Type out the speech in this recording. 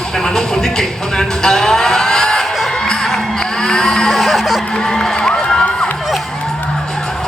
แต่มันต้องคนที่เก่งเท่านั้น เออ